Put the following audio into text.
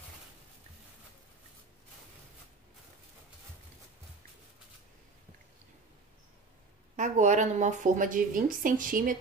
Agora, numa forma de 20 cm,